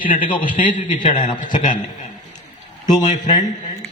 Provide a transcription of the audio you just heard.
ఇచ్చినట్టుగా ఒక స్నేహితుడికి ఇచ్చాడు ఆయన పుస్తకాన్ని. To my friend.